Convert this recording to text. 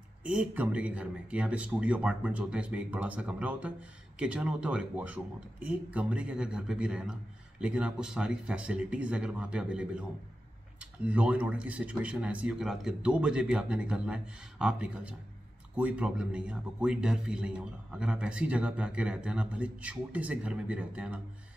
एक कमरे के घर में, कि यहाँ पे स्टूडियो अपार्टमेंट्स होते हैं, इसमें एक बड़ा सा कमरा होता है, किचन होता है और एक वॉशरूम होता है। एक कमरे के अगर घर पे भी रहना, लेकिन आपको सारी फैसिलिटीज़ अगर वहाँ पे अवेलेबल हों, law and order की सिचुएशन ऐसी हो कि रात के 2 बजे भी आपने निकलना है, आप निकल जाएं, कोई प्रॉब्लम नहीं है, आपको कोई डर फील नहीं हो रहा। अगर आप ऐसी जगह पे आके रहते हैं ना, भले छोटे से घर में भी रहते हैं ना।